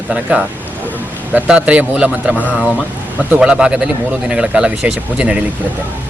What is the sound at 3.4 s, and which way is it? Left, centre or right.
A man's voice, centre.